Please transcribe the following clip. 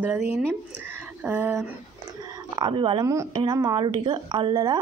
හදලා තියෙන්නේ. අපි බලමු එහෙනම් මාළු ටික අල්ලලා.